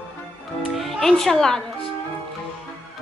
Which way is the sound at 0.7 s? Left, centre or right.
Centre.